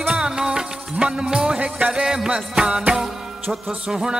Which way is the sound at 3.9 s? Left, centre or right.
Centre.